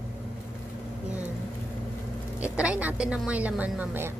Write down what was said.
Yan. I-try natin ng may laman mamaya.